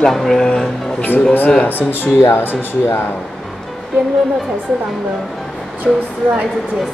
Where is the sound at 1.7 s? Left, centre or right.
Left.